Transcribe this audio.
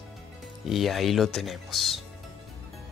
Y ahí lo tenemos.